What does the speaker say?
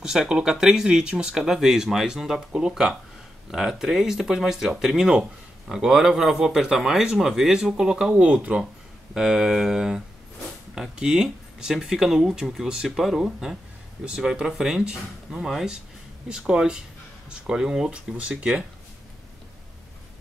Consegue colocar três ritmos cada vez, mas não dá para colocar, né? Três, depois mais três. Ó, terminou. Agora eu vou apertar mais uma vez e vou colocar o outro. Ó. Aqui, sempre fica no último que você parou, né? E você vai para frente, no mais, escolhe um outro que você quer.